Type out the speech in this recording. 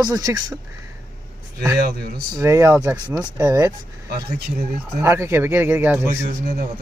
Olsun, çıksın. R'yi alıyoruz. R'yi alacaksınız. Evet. Arka kelebekten Arka kelebek geri geri geleceksiniz. duba Görünene kadar.